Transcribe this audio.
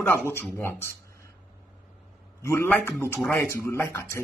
That's what you want. You like notoriety, you like attention.